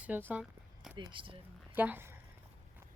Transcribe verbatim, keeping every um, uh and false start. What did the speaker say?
İstiyorsan değiştirelim. Gel.